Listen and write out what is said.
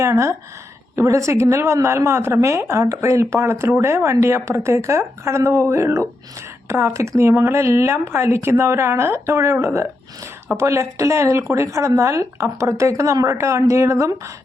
ആണ്. ഇവിടെ സിഗ്നൽ വന്നാൽ മാത്രമേ ആ റെയിൽ പാളത്തിലൂടെ വണ്ടി അപ്പുറത്തേക്ക് കടന്നു പോവുകയുള്ളൂ. ട്രാഫിക് നിയമങ്ങളെല്ലാം പാലിക്കുന്നവരാണ് ഇവിടെയുള്ളത്. അപ്പോൾ ലെഫ്റ്റ് ലൈനിൽ കൂടി കടന്നാൽ അപ്പുറത്തേക്ക് നമ്മൾ ടേൺ ചെയ്യണതും.